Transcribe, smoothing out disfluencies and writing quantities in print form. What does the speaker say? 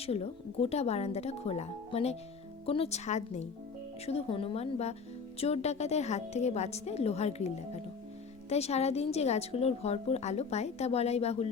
হলো গোটা বারান্দাটা খোলা, মানে কোনো ছাদ নেই, শুধু হনুমান বা চোর ডাকাতের হাত থেকে বাঁচতে লোহার গ্রিল লাগানো। তাই সারাদিন যে গাছগুলোর ভরপুর আলো পায় তা বলাই বাহুল্য।